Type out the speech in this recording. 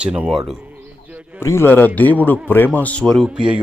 వాడు. ప్రియులారా, దేవుడు ప్రేమ స్వరూపి అయి.